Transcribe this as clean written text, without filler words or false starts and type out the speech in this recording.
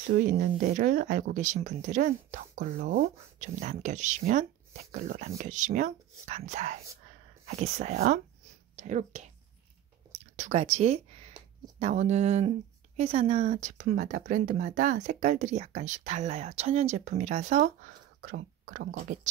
수 있는 데를 알고 계신 분들은 댓글로 좀 남겨주시면 감사하겠어요. 자, 이렇게 두 가지 나오는 회사나 제품마다 브랜드마다 색깔들이 약간씩 달라요. 천연 제품이라서 그런 거겠죠.